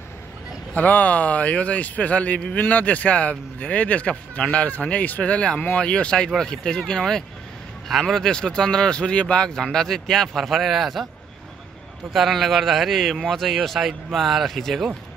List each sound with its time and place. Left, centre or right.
0.7 s a man's voice: left; by 11.1 s centre
12.1 s a man's voice: centre